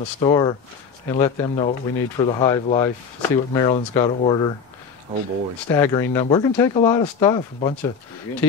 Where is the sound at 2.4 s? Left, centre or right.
Centre.